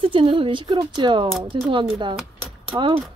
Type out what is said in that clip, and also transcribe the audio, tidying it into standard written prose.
찢는 소리 시끄럽죠? 죄송합니다. 아우.